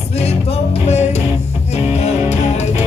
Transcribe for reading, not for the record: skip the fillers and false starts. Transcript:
Slip away in the night.